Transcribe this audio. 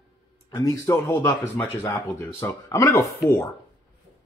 And these don't hold up as much as Apple do. So I'm going to go 4.